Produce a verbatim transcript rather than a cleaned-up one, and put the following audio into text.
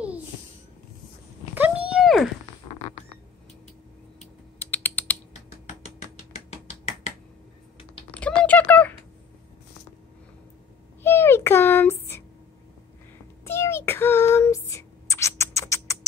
Come here. Come on, Trucker. Here he comes. There he comes.